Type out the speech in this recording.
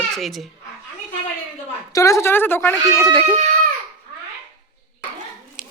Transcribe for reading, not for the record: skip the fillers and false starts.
এই যে চলে এসো, চলে এসো, দোকানে কি নিয়েছো দেখি।